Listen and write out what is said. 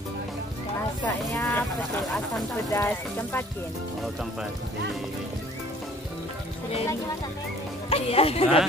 Masaknya apa tuh? Asam pedas ikan patin. Oh, ikan patin. Iya. Hah?